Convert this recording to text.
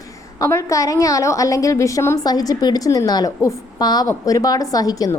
അവൾ കരഞ്ഞാലോ അല്ലെങ്കിൽ വിഷമം സഹിച്ച് പിടിച്ചു നിന്നാലോ, ഉഫ് പാവം ഒരുപാട് സഹിക്കുന്നു.